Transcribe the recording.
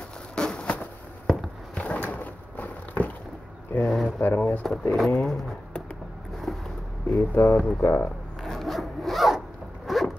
Oke, barangnya seperti ini. Kita buka.